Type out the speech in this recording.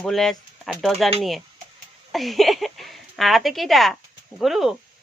Ambulance আর dodger নিয়ে। আর হাতে কিটা গরু।